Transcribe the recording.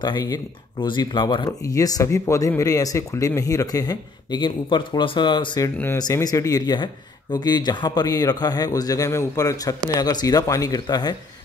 है ये रोज़ी फ्लावर है। ये सभी पौधे मेरे ऐसे खुले में ही रखे हैं, लेकिन ऊपर थोड़ा सा semi shady area है, क्योंकि जहाँ पर ये रखा है उस जगह में ऊपर छत में अगर सीधा पानी गिरता है।